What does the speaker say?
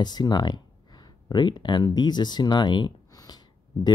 Acini, right? And these acini, they